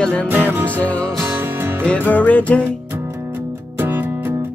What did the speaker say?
Killing themselves every day.